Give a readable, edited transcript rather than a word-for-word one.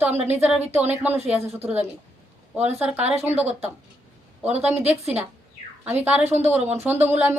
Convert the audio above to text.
তো আমরা নিজের ভিতরে অনেক মানুষই আছে শত্রুতামি। ওরা স্যার কারে সন্দেহ করতাম? ওরা তো আমি দেখছি না, আমি কারে সন্দেহ করবো? সন্দেহ মূল্য আমি।